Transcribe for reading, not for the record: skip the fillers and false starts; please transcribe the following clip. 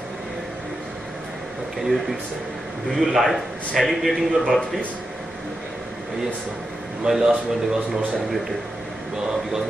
Can you repeat, sir? Do you like celebrating your birthdays? Yes, sir. My last birthday was not celebrated because